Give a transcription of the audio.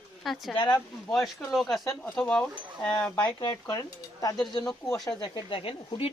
আচ্ছা। যারা বয়স্ক লোক আছেন অথবা বাইক রাইড করেন তাদের জন্য কুয়াশা জ্যাকেট দেখেন, হুডি।